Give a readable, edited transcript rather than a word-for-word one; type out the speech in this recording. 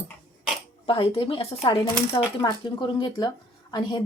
पहा, इथे मी असं 9.5 इंचावरती मार्किंग करून घेतलं आणि हे.